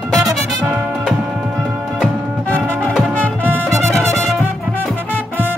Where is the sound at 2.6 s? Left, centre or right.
Centre.